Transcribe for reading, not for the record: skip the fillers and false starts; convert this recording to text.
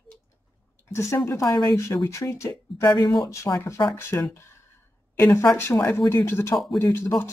To simplify a ratio, we treat it very much like a fraction. In a fraction, whatever we do to the top, we do to the bottom.